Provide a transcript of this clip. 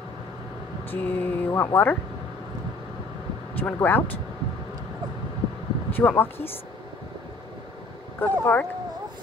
Do you want water? Do you want to go out? Do you want walkies? Go to the park?